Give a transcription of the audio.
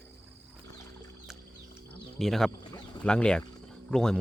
นี่นะครับหลังแหลกลงให้